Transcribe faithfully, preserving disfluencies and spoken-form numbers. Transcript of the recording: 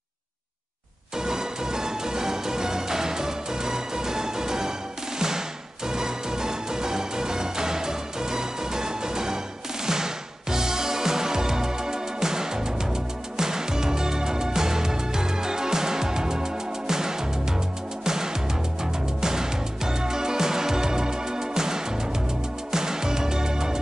(no speech)